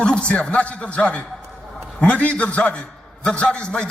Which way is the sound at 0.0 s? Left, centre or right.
Left.